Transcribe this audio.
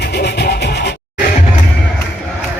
(no speech)